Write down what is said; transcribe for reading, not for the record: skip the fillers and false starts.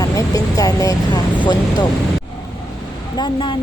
ไม่เป็นใจเลยค่ะ ฝนตก ด้านหน้า